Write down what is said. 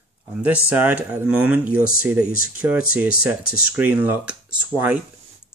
On this side at the moment you'll see that your security is set to screen lock swipe.